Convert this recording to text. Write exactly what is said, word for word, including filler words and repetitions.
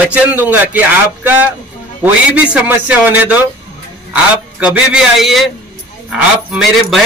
वचन दूंगा कि आपका कोई भी समस्या होने दो, आप कभी भी आइए, आप मेरे बहन।